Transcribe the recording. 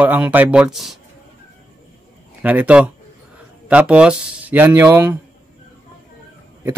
Ang 5 volts. Yan ito. Tapos, yan yung ito.